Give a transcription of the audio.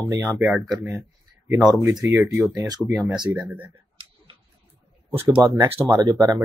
हमने यहाँ पे ऐड करने हैं। ये नॉर्मली 380 होते हैं, इसको भी हम ऐसे ही रहने देंगे। उसके बाद नेक्स्ट हमारा जो पैरामीटर।